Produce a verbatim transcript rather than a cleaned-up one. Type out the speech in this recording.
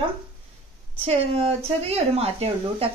ചെറിയൊരു മാറ്റമേ ഉള്ളൂ.